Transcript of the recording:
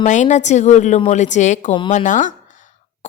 మైన చిగుర్లు మొలిచే కొమ్మన.